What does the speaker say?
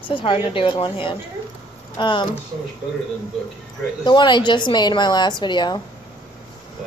This is hard to do with one hand. So much better than Bookie. The one I just made in my last video.